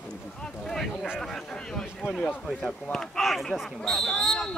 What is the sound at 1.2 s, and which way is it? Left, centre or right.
Speech, centre.